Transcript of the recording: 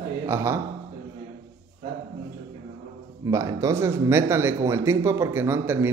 Ajá. Va, entonces métanle con el tiempo porque no han terminado.